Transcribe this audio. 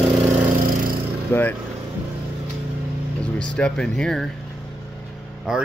But as we step in here, I already